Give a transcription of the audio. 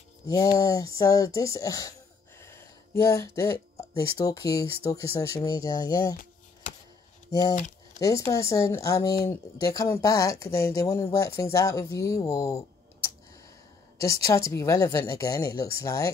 Yeah, so this, yeah, they stalk you, stalk your social media, yeah. Yeah, this person, I mean, they're coming back. They want to work things out with you or just try to be relevant again, it looks like.